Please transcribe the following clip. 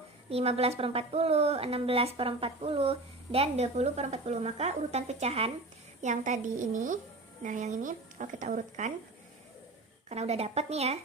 15 per 40, 16 per 40, dan 20 per 40. Maka urutan pecahan yang tadi ini, nah yang ini kalau kita urutkan, karena udah dapat nih ya.